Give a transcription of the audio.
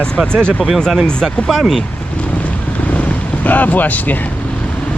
Spacerze powiązanym z zakupami. A właśnie.